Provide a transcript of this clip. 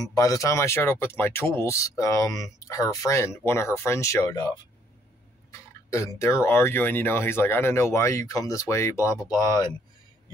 By the time I showed up with my tools, one of her friends showed up. And they're arguing, he's like, I don't know why you come this way, blah, blah, blah. And,